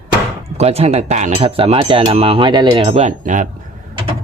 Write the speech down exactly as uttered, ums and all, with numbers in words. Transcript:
อุปกรณ์ช่างต่างๆนะครับ สามารถจะนำมาห้อยได้เลยนะครับเพื่อนนะครับ